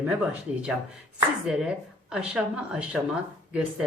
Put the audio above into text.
Başlayacağım. Sizlere aşama aşama göstereceğim.